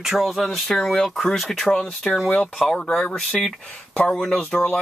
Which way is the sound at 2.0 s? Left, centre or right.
Centre.